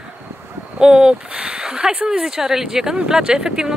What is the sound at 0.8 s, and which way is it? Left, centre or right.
Speech, centre.